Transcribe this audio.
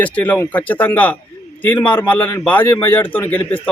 ఎస్టీలో ఖచ్చితంగా తీన్మార్ మల్లన్నని భారీ మెజార్టీతో గెలిపిస్తాం.